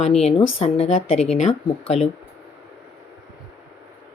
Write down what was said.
Onion సన్నగా తరిగిన ముక్కలు.